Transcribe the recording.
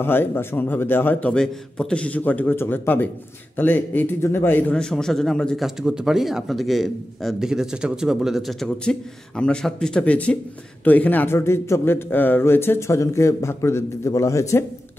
হয় বা সমানভাবে দেওয়া হয়, তবে প্রত্যেক শিশু কয়টি করে চকলেট পাবে? তাহলে এইটির জন্য বা এই ধরনের সমস্যার জন্য আমরা যে কাজটি করতে পারি, আপনাদেরকে দেখিয়ে দেওয়ার চেষ্টা করছি বা বলে দেওয়ার চেষ্টা করছি। আমরা 7 পৃষ্ঠা পেয়েছি। তো এখানে 18টি চকলেট রয়েছে, 6 জনকে ভাগ করে দিতে বলা হয়েছে। তো